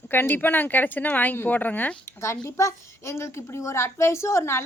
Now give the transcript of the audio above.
கண்டிப்பாக நாங்கள் கிடச்சுன்னா வாங்கி போடுறோங்க. கண்டிப்பாக எங்களுக்கு இப்படி ஒரு அட்வைஸும் ஒரு நல்ல.